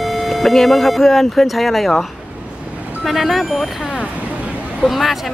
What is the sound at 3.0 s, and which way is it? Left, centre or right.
Speech, centre.